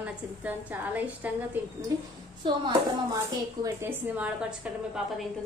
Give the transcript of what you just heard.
నచ్చింది, తను చాలా ఇష్టంగా తింటుంది. సో మా అత్తమ్మ మాకే ఎక్కువ పెట్టేసింది, మా ఆడపడుచు కంటే మీ పాప తింటుంది.